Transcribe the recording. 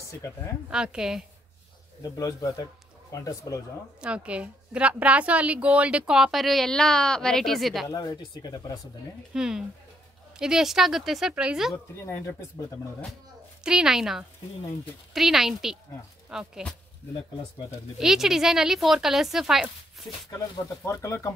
ಸಿಕ್ಕತ್ತೆ. ಇದು ಬ್ಲೌಸ್ ಬರುತ್ತೆ, contrast blouse. Okay, brasso ಅಲ್ಲಿ ಗೋಲ್ಡ್, ಕಾಪರ್ ಎಲ್ಲ ವೆರೈಟೀಸ್ ಇದೆ. ಎಲ್ಲ ವೆರೈಟೀಸ್ ಸಿಕ್ಕತ್ತೆ ಬ್ರಾಸೋದಲ್ಲಿ. ಇದು ಎಷ್ಟಾಗುತ್ತೆ ಸರ್ ಪ್ರೈಸ್? ಇದು 390 ರುಪೀಸ್ ಬೀಳುತ್ತೆ ಮೇಡಮ್. 39? 390. 390. ಹಾಂ. ಓಕೆ. ಇದೆಲ್ಲ ಕಲರ್ಸ್ ಬರ್ತದೆ. ಈಚ್ ಡಿಸೈನ್ ಅಲ್ಲಿ 4 colours, 5 6 colour ಬರುತ್ತೆ, 4 ಕಲರ್.